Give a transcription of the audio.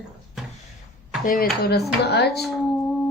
Evet, orasını aç.